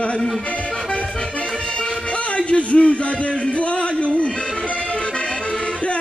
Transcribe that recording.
Ai Jesus, ai Deus me valho.